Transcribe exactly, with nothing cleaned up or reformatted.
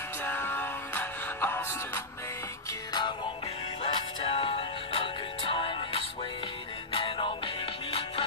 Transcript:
Down, I'll still make it, I won't be left out. A good time is waiting and I'll make me proud.